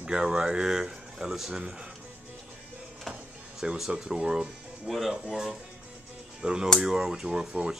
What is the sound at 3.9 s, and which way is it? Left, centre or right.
Speech, centre.